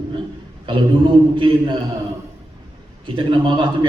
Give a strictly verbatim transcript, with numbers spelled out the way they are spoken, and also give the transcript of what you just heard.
Eh? Kalau dulu mungkin uh, kita kena marah tu.